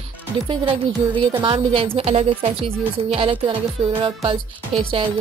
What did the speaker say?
Different तरह की jewellery है, तमाम डिज़ाइन में अलग एक्सेसरीज यूज़ हुई हैं, अलग तरह के फ्लोरल और pearls hair style.